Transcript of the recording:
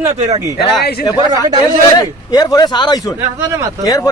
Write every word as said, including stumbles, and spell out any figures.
না তো এর আগে। এরপরে এরপরে স্যার আইসুন, এরপরে।